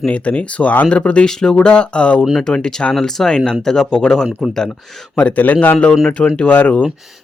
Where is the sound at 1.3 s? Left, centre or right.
Centre.